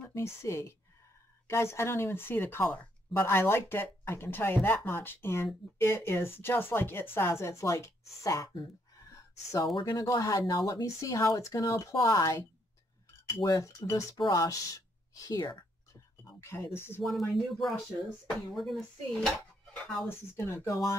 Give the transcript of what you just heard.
Let me see. Guys, I don't even see the color, but I liked it. I can tell you that much. And it is just like it says. It's like satin. So we're going to go ahead now. Let me see how it's going to apply with this brush here. Okay, this is one of my new brushes, and we're going to see how this is going to go on.